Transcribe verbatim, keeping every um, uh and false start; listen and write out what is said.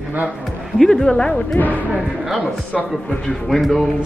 You could do a lot with this. I'm a sucker for just windows.